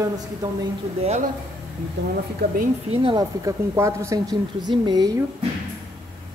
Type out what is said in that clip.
Que estão dentro dela, então ela fica bem fina, ela fica com 4,5 centímetros.